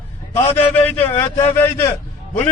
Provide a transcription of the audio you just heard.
KDV'ydi, ÖTV'ydi. Bunu